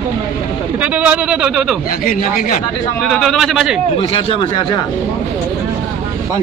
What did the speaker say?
Itu. Yakin, yakin kan? Itu, masih. Masih ada, masih ada.